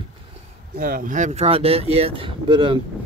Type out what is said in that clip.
I haven't tried that yet, but